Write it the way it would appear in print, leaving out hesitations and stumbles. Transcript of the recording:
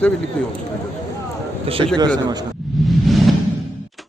Birlikte yol çizeceğiz. Teşekkür ederim. Başkanım.